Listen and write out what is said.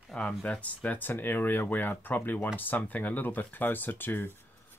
That's an area where I'd probably want something a little bit closer to.